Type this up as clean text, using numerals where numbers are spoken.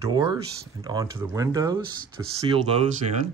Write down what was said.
Doors and onto the windows to seal those in.